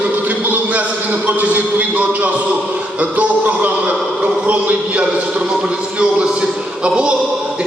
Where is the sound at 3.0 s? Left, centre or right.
Right.